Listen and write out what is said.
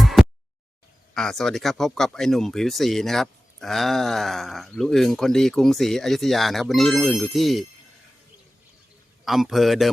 สวัสดีครับพบกับไอ้หนุ่มผิวสีนะครับ ลุงอึ่งคนดีกรุงศรีอยุธยานะครับ วันนี้ลุงอึ่งอยู่ที่ อำเภอเดิม